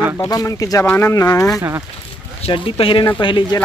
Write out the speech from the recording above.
बाबा मन के जमाना में ना, हाँ। चड्डी पहिरे ना पहले जे।